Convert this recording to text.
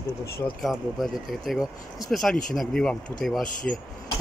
Do środka, bo będę tego. I specjalnie się nagrywam tutaj właśnie.